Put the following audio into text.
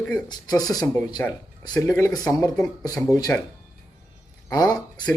Stress സംഭവിച്ചാൽ, സെല്ലുകൾക്ക് സമ്മർദ്ദം സംഭവിച്ചാൽ ആ.